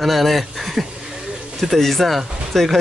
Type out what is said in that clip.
按呢？这块是啥？这块。